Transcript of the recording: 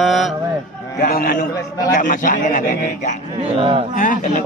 Enggak anu, enggak masuk angin aku enggak. Kena.